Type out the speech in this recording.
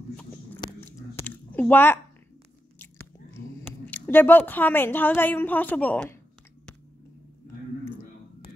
What? They're both commons. How is that even possible?